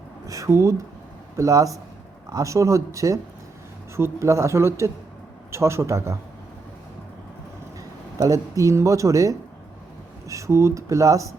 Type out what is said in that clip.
সুদ প্লাস আসল হচ্ছে 600 টাকা। তাহলে 3 বছরে সুদ প্লাস